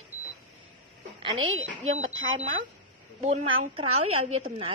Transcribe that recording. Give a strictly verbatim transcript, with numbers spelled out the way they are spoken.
អានេះយើងបន្ថែមមកបួនម៉ោងក្រោយឲ្យវាដំណើរ។